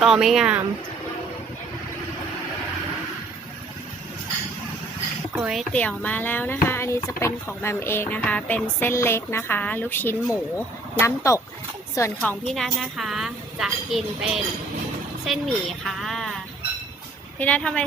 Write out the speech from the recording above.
ก็ไม่งาม ก๋วยเตี๋ยวมาแล้วนะคะ อันนี้จะเป็นของแบมเองนะคะ เป็นเส้นเล็กนะคะ ลูกชิ้นหมูน้ำตก ส่วนของพี่นัทนะคะ จะกินเป็น เส้นหมี่ค่ะ พี่นัททำไม